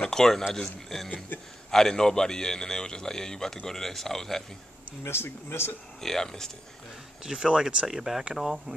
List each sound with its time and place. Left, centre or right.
0.0 s speech: centre
5.0 s speech: left
5.9 s speech: centre
7.2 s speech: centre